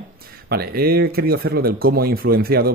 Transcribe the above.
Vale, he querido hacerlo del cómo ha influenciado.